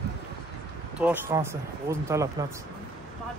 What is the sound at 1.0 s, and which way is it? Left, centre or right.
Speech, centre.